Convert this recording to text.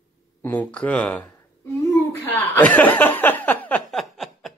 Мука. Мука.